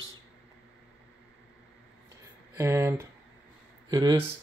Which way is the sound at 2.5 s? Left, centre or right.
Centre.